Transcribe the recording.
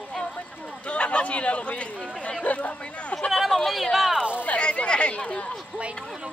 ชีแล้วลงไม่ดี ช่วงนั้นอารมณ์ไม่ดีเปล่า นี่ไง ไปนู่น